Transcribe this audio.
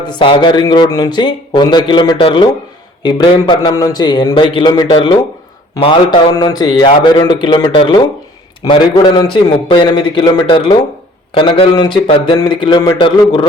Sagar ring road నుంచి 100 కిలోమీటర్లు, ఇబ్రహీంపట్నం నుంచి 80 కిలోమీటర్లు, మాల్ టౌన్ నుంచి 52 కిలోమీటర్లు, మర్రిగూడ నుంచి 38 కిలోమీటర్లు, కనగల్ నుంచి 18 కిలోమీటర్లు,